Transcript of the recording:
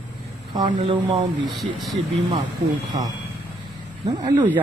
ခါနှလုံးပေါင်းဒီရှစ်ရှစ်ပြီးမှကိုခါနော်အဲ့လို။